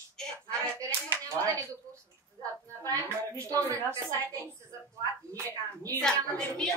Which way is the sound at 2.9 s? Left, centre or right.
Right.